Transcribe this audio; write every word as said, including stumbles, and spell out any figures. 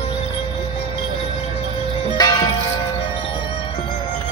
(no speech)